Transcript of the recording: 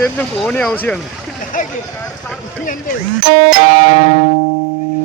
കോണി ആവശ്യമാണ്.